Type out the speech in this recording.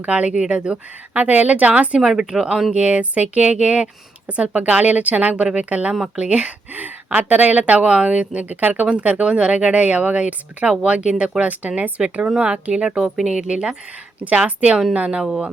ಗಾಳಿಗೆ ಇಡೋದು, ಆ ಥರ ಎಲ್ಲ ಜಾಸ್ತಿ ಮಾಡಿಬಿಟ್ರು. ಅವನಿಗೆ ಸೆಕೆಗೆ ಸ್ವಲ್ಪ ಗಾಳಿ ಎಲ್ಲ ಚೆನ್ನಾಗಿ ಬರಬೇಕಲ್ಲ ಮಕ್ಕಳಿಗೆ, ಆ ಥರ ಎಲ್ಲ ಕರ್ಕೊಬಂದು ಕರ್ಕೊಬಂದು ಹೊರಗಡೆ ಯಾವಾಗ ಇರಿಸ್ಬಿಟ್ರು ಅವಾಗಿಂದ ಕೂಡ ಅಷ್ಟೇ ಸ್ವೆಟ್ರೂ ಹಾಕಲಿಲ್ಲ, ಟೋಪಿನೂ ಇಡಲಿಲ್ಲ ಜಾಸ್ತಿ ಅವನ್ನ ನಾವು.